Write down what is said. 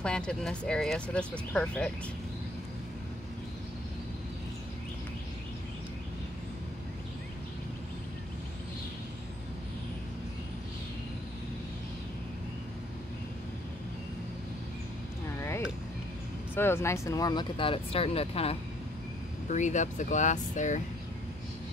Planted in this area, so this was perfect. All right, soil's nice and warm. Look at that, it's starting to kind of breathe up the glass there.